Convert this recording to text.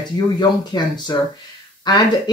You young Cancer. And